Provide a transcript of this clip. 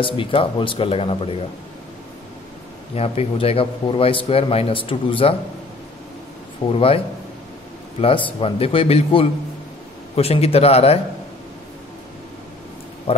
B का whole square लगाना पड़ेगा। यहाँ पे हो जाएगा 4y square minus 2 2 ज़ा 4y plus 1। देखो ये बिल्कुल क्वेश्चन की तरह आ रहा है। और